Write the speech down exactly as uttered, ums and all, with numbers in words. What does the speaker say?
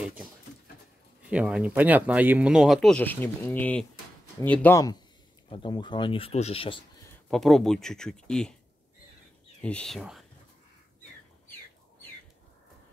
Этим. Все, они, понятно, а им много тоже ж не, не, не дам. Потому что они ж тоже сейчас попробуют чуть-чуть и, и все.